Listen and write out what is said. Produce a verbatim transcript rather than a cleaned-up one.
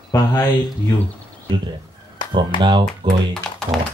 Behind you, children, from now going forward.